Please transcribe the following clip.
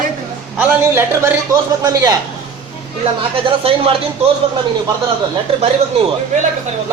ಅಲ್ಲ, ನೀವು ಲೆಟರ್ ಬರ್ರಿ, ತೋರ್ಸ್ಬೇಕು ನಮಗೆ. ಇಲ್ಲ, ನಾಲ್ಕೈದು ಜನ ಸೈನ್ ಮಾಡ್ತೀನಿ, ತೋರ್ಸ್ಬೇಕು ನಮಗೆ. ನೀವು ಬರ್ದಿರೋದು ಲೆಟರ್ ಬರಿಬೇಕು ನೀವು.